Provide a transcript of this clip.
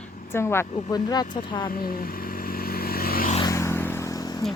จังหวัดอุบลราชธานี นี่